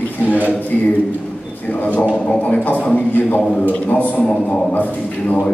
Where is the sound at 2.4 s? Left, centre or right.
Left.